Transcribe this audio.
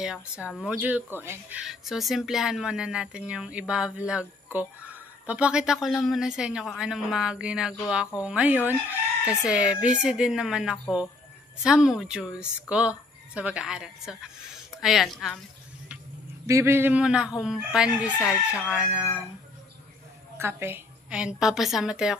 Ako sa module ko. And so, simplehan muna natin yung iba-vlog ko. Papakita ko lang muna sa inyo kung anong mga ginagawa ko ngayon kasi busy din naman ako sa modules ko sa pag-aaral. So, ayan, bibili muna akong pandesal tsaka ng kape. And papasama tayo.